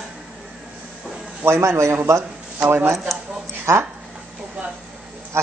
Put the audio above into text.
Why man? Why na hubag? Ah, why man? Ha? Hubag.